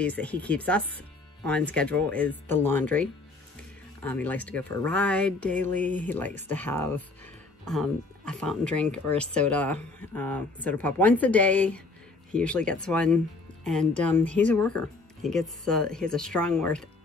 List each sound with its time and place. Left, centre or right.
0.0 s speech: centre
8.3 s speech: centre